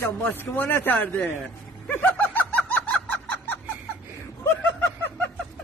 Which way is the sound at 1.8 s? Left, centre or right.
Left.